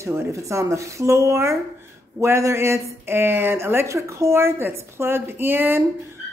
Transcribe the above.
To it. If it's on the floor, whether it's an electric cord that's plugged in,